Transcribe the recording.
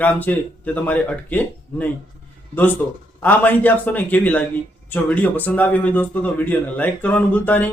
કામ છે તે તમારે અટકે નહીં. દોસ્તો, આ માહિતી આપ સૌને કેવી લાગી? જો વિડીયો પસંદ આવ્યો હોય દોસ્તો, તો વિડીયોને લાઈક કરવાનું ભૂલતા નહીં.